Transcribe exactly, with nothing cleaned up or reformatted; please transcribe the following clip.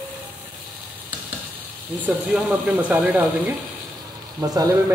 इन सब्जियों हम अपने मसाले डाल देंगे। मसाले में।